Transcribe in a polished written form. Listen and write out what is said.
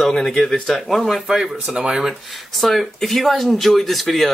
So I'm going to give this deck one of my favourites at the moment. So if you guys enjoyed this video,